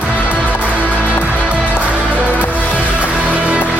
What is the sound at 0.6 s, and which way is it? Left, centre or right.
Music, right.